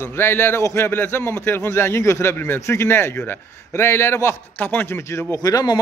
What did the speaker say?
Rəyləri oxuya biləcəm, amma telefon zəngini götürə bilməyəm. Çünki nəyə görə? Rəyləri vaxt tapan kimi girib oxuyuram, amma